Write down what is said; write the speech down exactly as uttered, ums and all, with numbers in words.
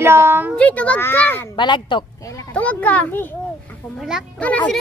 Jay, tawag ka. Balagtok. Tawag ka. Ako malak.